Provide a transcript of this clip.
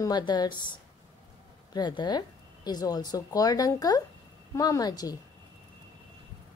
Mother's brother is also called uncle, Mamaji.